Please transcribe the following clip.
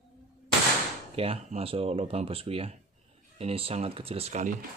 Oke ya, masuk lubang bosku ya. Ini sangat kecil sekali.